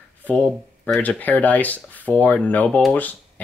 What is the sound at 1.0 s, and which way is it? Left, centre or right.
Speech, left.